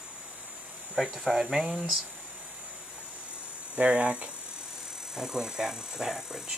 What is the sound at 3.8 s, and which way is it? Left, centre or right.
Speech, right.